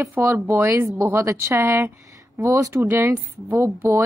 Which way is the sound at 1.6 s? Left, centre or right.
Right.